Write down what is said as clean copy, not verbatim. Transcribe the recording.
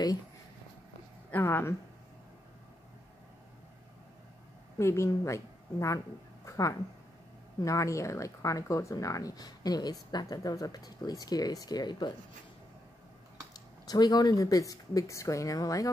Maybe like not Narnia, like Chronicles of Narnia. Anyways, not that those are particularly scary, but so we go to the big, big screen and we're like,